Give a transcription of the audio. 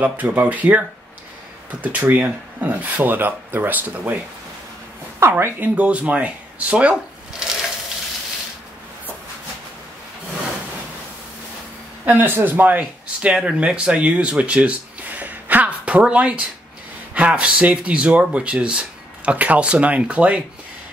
Up to about here, put the tree in, and then fill it up the rest of the way. All right, in goes my soil. And this is my standard mix I use, which is half perlite, half Safety Zorb, which is a calcined clay,